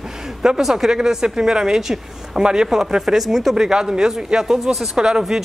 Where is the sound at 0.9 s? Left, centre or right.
Centre.